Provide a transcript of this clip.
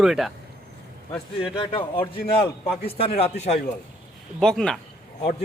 এটা? এটা একটা অরিজিনাল পাকিস্তানি রাতি শাহিওয়াল। বকনা।